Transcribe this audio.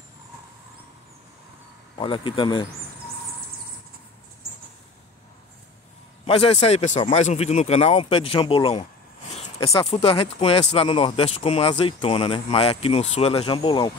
Olha aqui também. Mas é isso aí, pessoal. Mais um vídeo no canal. Um pé de jambolão. Essa fruta a gente conhece lá no Nordeste como azeitona, né? Mas aqui no Sul ela é jambolão.